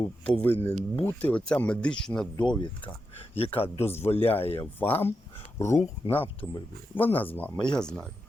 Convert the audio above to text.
повинен бути оця медична довідка, яка дозволяє вам рух на автомобілі. Вона з вами, я знаю.